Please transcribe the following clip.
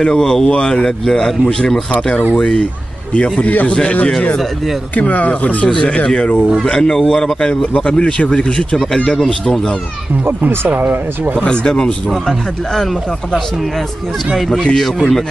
هو هذا المجرم الخطير هو ياخذ الجزاء ديالو، كما ياخذ الجزاء ديالو، بانه هو راه باقي ملي شاف هذيك الجثة باقي لدابا مصدوم دابا. بكل صراحة يعني واحد باقي لدابا مصدوم. باقي لحد الآن ما كنقدرش نعس، كيتخيل ما كياكل ما.